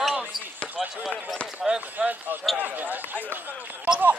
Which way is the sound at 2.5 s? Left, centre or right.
Right.